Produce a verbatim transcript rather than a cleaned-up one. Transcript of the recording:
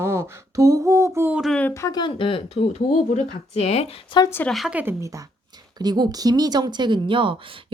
도호부를 파견, 도, 도호부를 각지에 설치를 하게 됩니다. 그리고 기미정책은요.